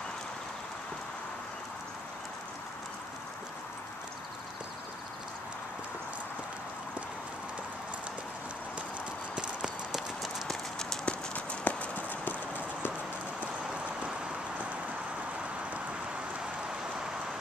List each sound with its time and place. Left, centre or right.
9.3 s clip-clop: centre
10.5 s clip-clop: centre
11.1 s clip-clop: left